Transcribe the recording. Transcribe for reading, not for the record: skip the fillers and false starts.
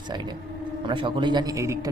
সাইডে। আমরা সকলেই জানি এই দিকটা।